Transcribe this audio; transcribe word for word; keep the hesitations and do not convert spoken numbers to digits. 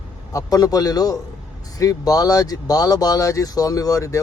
అప్పనపల్లిలో శ్రీ బాలాజీ బాల బాలాజీ స్వామివారి దేవ.